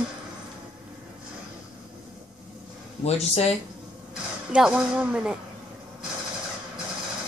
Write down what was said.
What'd you say? You got one more minute.